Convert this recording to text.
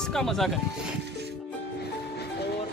इसका मज़ा करें। और।